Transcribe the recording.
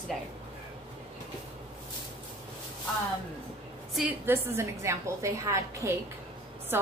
Today. See, this is an example. They had cake. So